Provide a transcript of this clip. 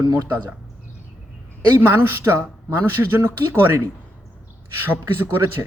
মোর্তাজা। এই মানুষটা মানুষের জন্য কি করেনি? সব কিছু করেছে।